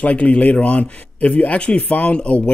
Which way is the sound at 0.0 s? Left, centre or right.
Left.